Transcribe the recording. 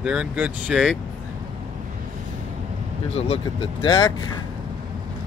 They're in good shape. Here's a look at the deck.